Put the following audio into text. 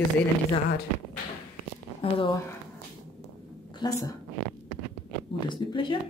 Gesehen in dieser Art. Also, klasse. Gut, das Übliche.